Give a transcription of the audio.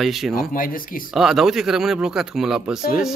A ieșit, nu? Acum ai deschis. A, dar uite că rămâne blocat cum îl apăs, da, vezi?